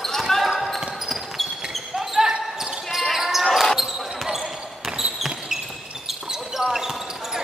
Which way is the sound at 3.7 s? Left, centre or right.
Centre.